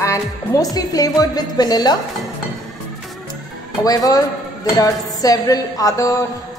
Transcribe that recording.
And mostly flavored with vanilla. However, there are several other